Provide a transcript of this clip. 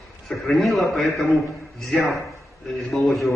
Сохранила, поэтому, взяв из Молозива.